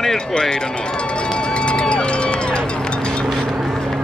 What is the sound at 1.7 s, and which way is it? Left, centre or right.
Run, left.